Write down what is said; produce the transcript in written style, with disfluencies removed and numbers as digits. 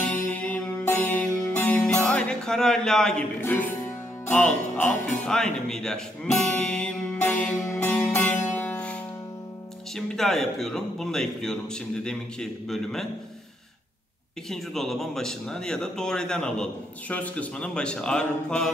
Mi, mi, mi. Aynı kara la gibi. Üst, alt, alt, üst. Aynı mi'ler. Mi, mi, mi, mi. Şimdi bir daha yapıyorum. Bunu da ekliyorum şimdi deminki bölüme. İkinci dolabın başından ya da do re'den alalım. Söz kısmının başı arpa.